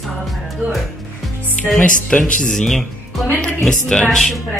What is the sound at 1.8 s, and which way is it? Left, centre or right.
Speech, left.